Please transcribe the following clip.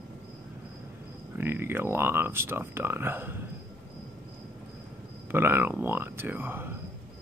I need to get a lot of stuff done. But I don't want to.